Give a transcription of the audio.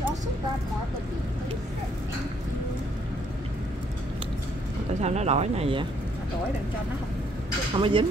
Also grab more of the bean paste. Thank you. Tại sao nó đổi này vậy? Đổi đừng cho nó không Không có dính.